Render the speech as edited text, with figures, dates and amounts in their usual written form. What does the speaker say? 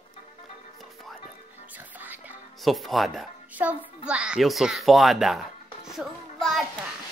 Sou foda. Sou foda. Sou foda. Sou foda. Eu sou foda. Sou foda.